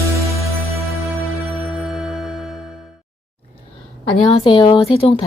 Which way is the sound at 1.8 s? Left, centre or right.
Centre.